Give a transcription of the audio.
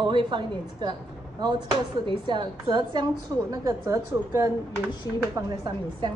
我会放一点这个，然后这个是等一下浙江醋，那个浙醋跟芫荽会放在上面，香。